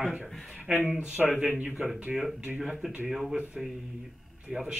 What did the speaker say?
Okay. And so then you've got to deal. Do you have to deal with the other